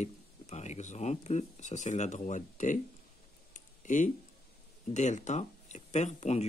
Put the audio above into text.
Par exemple, ça c'est la droite D et delta est perpendiculaire.